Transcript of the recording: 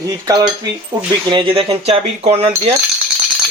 Hit colour কি উঠবে কিনা। এই যে দেখেন চাবির কর্নার দিয়ে।